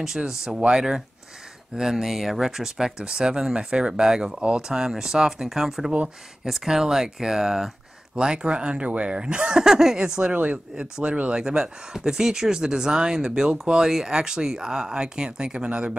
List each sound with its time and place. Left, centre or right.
0.0 s speech: centre